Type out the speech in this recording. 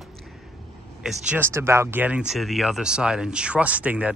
It's just about getting to the other side and trusting that